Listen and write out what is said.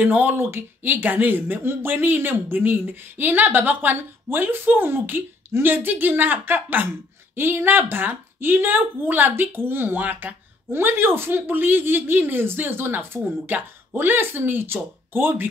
Na ọlụ gị ị ga na-eme mgbe niile, mgbe niile. Ị na-ababakwana, welu phone gị nye di gị n'aka kpam. Ị na-aba, ị na-ekwu ụla dịka ụmụaka. Onwere ofu mkpụrụ ị na-ezo ezo na phone gị a. Olee si m ịchọ ka obi.